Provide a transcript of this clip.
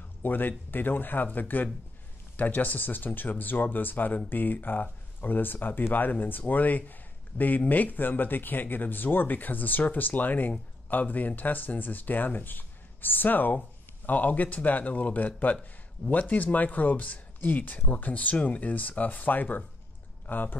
Or they don't have the good digestive system to absorb those vitamin B or those B vitamins, or they make them, but they can't get absorbed because the surface lining of the intestines is damaged. So I'll get to that in a little bit, but what these microbes eat or consume is fiber.